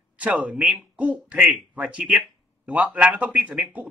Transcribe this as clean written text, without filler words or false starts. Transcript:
trở nên cụ thể và chi tiết, đúng không? Làm cho thông tin trở nên cụ.